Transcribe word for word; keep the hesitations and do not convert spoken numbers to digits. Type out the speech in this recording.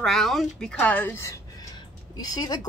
Around because you see the